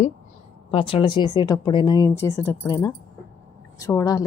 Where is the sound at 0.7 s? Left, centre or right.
Left.